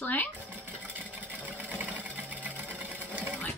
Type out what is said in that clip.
Length. Like